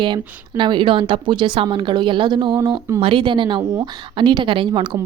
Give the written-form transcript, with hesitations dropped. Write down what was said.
ನಾವು ಇಡೋವಂಥ ಪೂಜೆ ಸಾಮಾನುಗಳು ಎಲ್ಲದನ್ನೂ ಮರಿದೇನೆ ನಾವು ನೀಟಾಗಿ ಅರೇಂಜ್ ಮಾಡ್ಕೊಂಡು.